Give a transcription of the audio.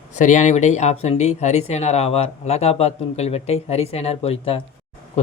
சரியான விடை option D ஹரிசேனர் ஆவார். அலகாபாத் தூண் கல்வெட்டை ஹரிசேனர் பொறித்தார்.